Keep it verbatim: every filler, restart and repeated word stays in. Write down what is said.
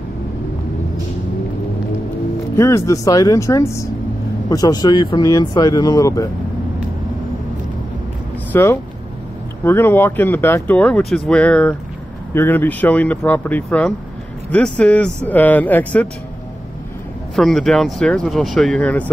Here is the side entrance, which I'll show you from the inside in a little bit. So we're gonna walk in the back door, which is where you're gonna be showing the property from. This is an exit from the downstairs, which I'll show you here in a second.